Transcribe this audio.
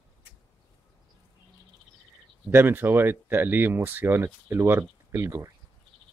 ده من فوائد تقليم وصيانة الورد الجوري.